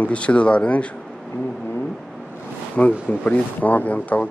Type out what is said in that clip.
Um vestido laranja. Manga comprida, com um avental.